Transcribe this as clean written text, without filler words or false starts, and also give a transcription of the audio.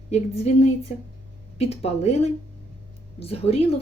як дзвіниця, підпалили, згоріло.